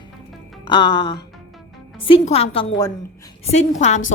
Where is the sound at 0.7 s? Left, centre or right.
Centre.